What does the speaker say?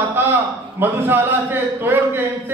आता मधुशाला से तोड़ के इनसे।